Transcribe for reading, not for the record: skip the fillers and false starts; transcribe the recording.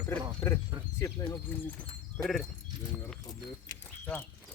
Сіпни його, блін. Він розслабився. Так.